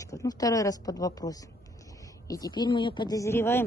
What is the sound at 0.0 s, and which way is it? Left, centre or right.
Speech, centre.